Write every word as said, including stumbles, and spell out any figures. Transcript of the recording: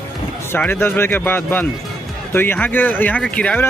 साढ़े दस बजे के बाद बंद। तो यहाँ के यहाँ के किराया।